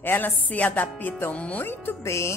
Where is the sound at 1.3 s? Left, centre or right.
Left.